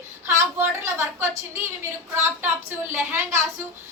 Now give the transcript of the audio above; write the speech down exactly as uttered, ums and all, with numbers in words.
Half border లో work వచ్చింది. ఇవి మీరు క్రాప్ టాప్స్, లెహంగాస్.